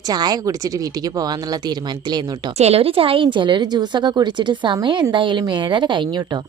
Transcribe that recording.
ചായ കുടിച്ചിട്ട് വീട്ടിലേക്ക് പോകാന്നുള്ള തീരുമാനത്തിലായിരുന്നു കേട്ടോ. ചിലര് ചായയും ചിലര് ജ്യൂസൊക്കെ കുടിച്ചിട്ട് സമയം എന്തായാലും 7:30 കഴിഞ്ഞു കേട്ടോ.